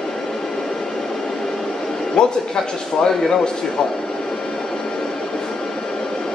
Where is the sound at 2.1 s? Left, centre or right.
Left.